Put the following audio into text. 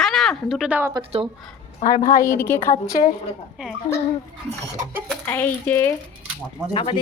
না, দুটো দাও আপাতত। আর ভাই এদিকে খাচ্ছে। হ্যাঁ, এই যে। আমাদের।